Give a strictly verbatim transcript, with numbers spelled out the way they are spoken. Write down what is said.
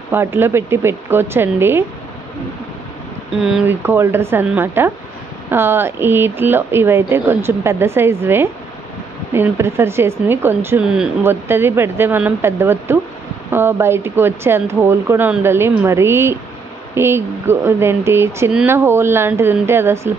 వాటిలో పెట్టి పెట్టుకోవచ్చండి. హోల్డర్స్ అనమాట. వీటిలో ఇవైతే కొంచెం పెద్ద సైజువే నేను ప్రిఫర్ చేసినవి. కొంచెం ఒత్తది పెడితే మనం పెద్ద ఒత్తు బయటికి వచ్చే అంత హోల్ కూడా ఉండాలి. మరీ ఈ ఇదేంటి చిన్న హోల్ లాంటిది ఉంటే అది అసలు.